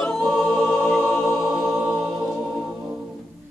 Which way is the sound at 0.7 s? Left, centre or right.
Left.